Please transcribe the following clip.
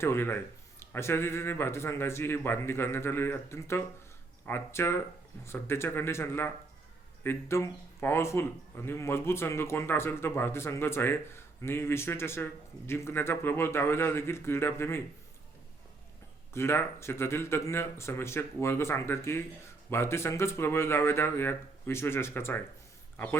ठेवलेला आहे. अशा रीतीने भारतीय संघाची ही बांधणी करण्यात आली. अत्यंत आजच्या सध्याच्या कंडिशनला एकदम पॉवरफुल आणि मजबूत संघ कोणता असेल तर भारतीय संघच आहे. आणि विश्वचषक जिंकण्याचा प्रबळ दावेदार देखील क्रीडाप्रेमी, क्रीडा क्षेत्रातील तज्ज्ञ समीक्षक वर्ग सांगतात की भारतीय संघच प्रबळ दावेदार या विश्वचषकाचा आहे. आपण.